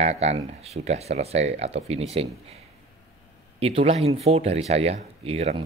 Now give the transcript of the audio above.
Akan sudah selesai atau finishing. Itulah info dari saya, Ireng.